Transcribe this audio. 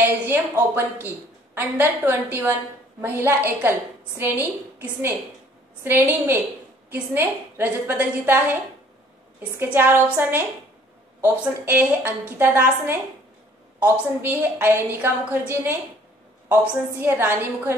Belgium open की under 21 महिला एकल श्रेणी में किसने रजत पदक जीता है? इसके चार ऑप्शन है। ऑप्शन ए है अंकिता दास ने, ऑप्शन बी है अयनिका मुखर्जी ने, ऑप्शन सी है रानी मुखर्जी।